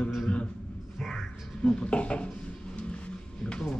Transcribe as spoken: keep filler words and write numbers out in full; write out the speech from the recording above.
Да, да. Ну, потом. Готово.